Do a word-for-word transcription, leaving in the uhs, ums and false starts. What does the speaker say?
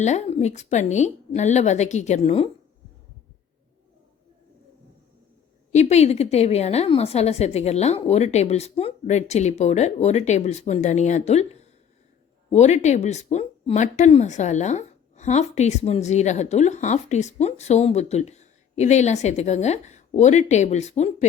நல்லா மிக்ஸ் பண்ணி நல்லா வதக்கிக்கிறணும். இப்போ இதுக்கு தேவையான மசாலா சேர்த்துக்கிடலாம். ஒரு table spoon red chilli powder, ஒரு டேபிள் ஸ்பூன் தனியாத்தூள், ஒரு table spoon mutton masala, half teaspoon ஜீரகத்தூள், ஹாஃப் டீஸ்பூன் சோம்புத்தூள், இதையெல்லாம் சேர்த்துக்கோங்க. ஒரு டேபிள் ஸ்பூன்.